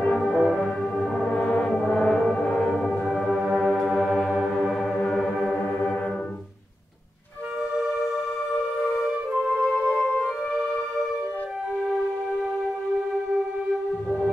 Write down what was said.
(no speech)